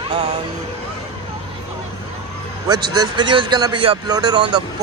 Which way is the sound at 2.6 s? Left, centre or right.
Centre.